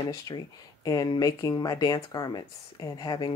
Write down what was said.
Ministry in making my dance garments and having